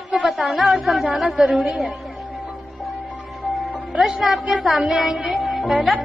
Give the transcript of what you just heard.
आपको बताना और समझाना जरूरी है। प्रश्न आपके सामने आएंगे। पहला।